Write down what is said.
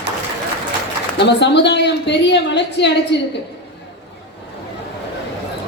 நம்ம சமுதாயம் பெரிய வளர்ச்சி அடைச்சிருக்கு.